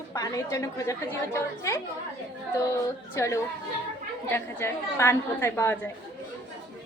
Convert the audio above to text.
পানের জন্য খোঁজাখুঁজিও চলছে। তো চলো দেখা যাক পান কোথায় পাওয়া যায়।